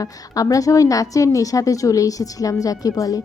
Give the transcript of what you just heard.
আমরা সবাই নাচের নেশাতে চলে এসেছিলাম যাকে বলে।